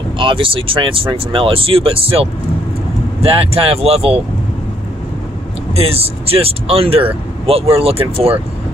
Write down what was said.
Obviously transferring from LSU, but still, that kind of level is just under what we're looking for.